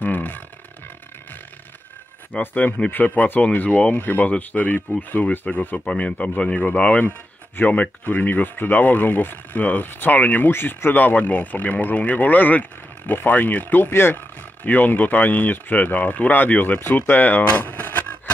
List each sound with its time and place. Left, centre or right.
0.0 s a sound: left
2.5 s speech: left
5.2 s speech: left
10.5 s speech: left
14.6 s speech: left